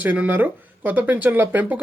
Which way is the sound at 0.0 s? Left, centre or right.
Right.